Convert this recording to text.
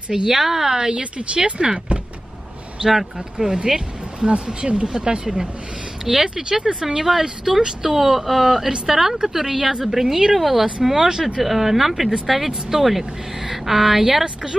Я, если честно, жарко, открою дверь. У нас вообще духота сегодня. Я, если честно, сомневаюсь в том, что ресторан, который я забронировала, сможет нам предоставить столик. Я расскажу.